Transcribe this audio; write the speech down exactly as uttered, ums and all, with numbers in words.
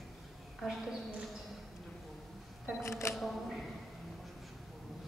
Aż do śmierci. Tak mi dopomóż.